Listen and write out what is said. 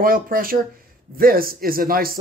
Oil pressure. This is a nice